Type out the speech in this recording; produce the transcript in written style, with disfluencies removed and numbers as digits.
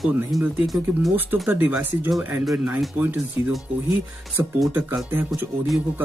नहीं मिलती है, क्योंकि most of the devices जो है एंड्रॉइड 9.0 को ही सपोर्ट करते हैं, कुछ ओरियो को।